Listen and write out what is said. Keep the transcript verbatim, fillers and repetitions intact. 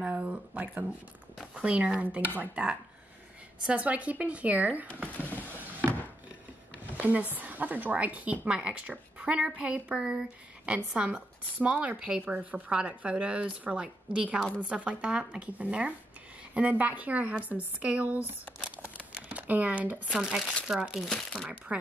Like the cleaner and things like that. So that's what I keep in here. In this other drawer, I keep my extra printer paper and some smaller paper for product photos for like decals and stuff like that. I keep in there. And then back here I have some scales and some extra ink for my print.